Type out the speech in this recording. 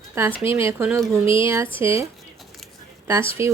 তাসমিম এখনও ঘুমিয়ে আছে। তাসফি।